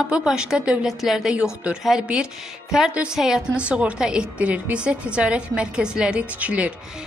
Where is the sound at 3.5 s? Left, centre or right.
Centre.